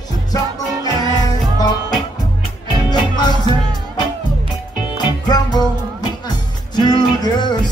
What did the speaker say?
Should tumble and fall, and the mountain crumble to the